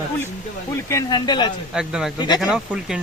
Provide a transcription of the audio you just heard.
ফুল কেন হ্যান্ডেল আছে। একদম একদম, দেখে নাও, ফুল কেন।